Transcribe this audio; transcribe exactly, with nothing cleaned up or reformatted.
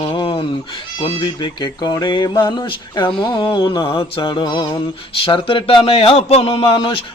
কোন বিবেকে করে মানুষ এমন আচরণ? স্বার্থের টানে আপন মানুষ।